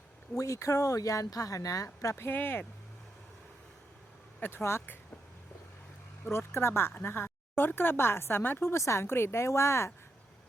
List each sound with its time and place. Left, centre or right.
0.3 s speech: left
2.1 s speech: left
4.4 s speech: left
6.2 s speech: left